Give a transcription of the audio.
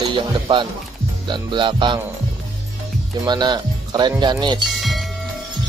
Yang depan dan belakang. Gimana? Keren gak nih?